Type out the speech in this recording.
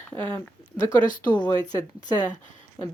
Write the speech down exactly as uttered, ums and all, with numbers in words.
Використовується це.